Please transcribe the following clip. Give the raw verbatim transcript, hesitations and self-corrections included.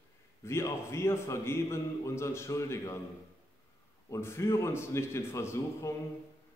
wie auch wir vergeben unseren Schuldigern. Und führe uns nicht in Versuchung,